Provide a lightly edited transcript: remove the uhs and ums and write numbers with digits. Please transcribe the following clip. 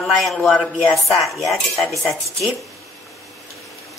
Yang luar biasa ya, kita bisa cicip.